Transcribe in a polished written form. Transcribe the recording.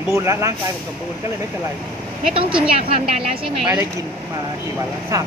บูรณ์แล้วร่างกายผมสมบูรณ์ก็เลยไม่เป็นไร ไม่ต้องกินยาความดันแล้วใช่ไหม ไม่ได้กินมากี่วันแล้ว3